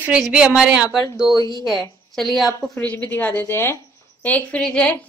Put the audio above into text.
Fridge भी हमारे यहाँ पर दो ही है। चलिए आपको फ्रिज भी दिखा देते हैं। एक फ्रिज है।